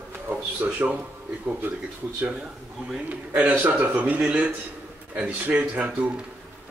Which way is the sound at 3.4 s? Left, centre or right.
Right.